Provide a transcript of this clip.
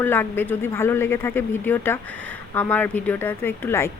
লাগবে। যদি ভালো লেগে থাকে ভিডিওটা, আমার ভিডিওটাতে একটু লাইক।